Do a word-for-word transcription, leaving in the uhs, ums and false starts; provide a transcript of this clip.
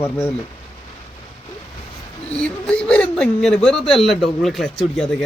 പറഞ്ഞതല്ലേ. ഇത് ഇവരെന്താ ഇങ്ങനെ? വെറുതെ അല്ല കേട്ടോ നിങ്ങൾ ക്ലച്ച് പിടിക്കാതെ.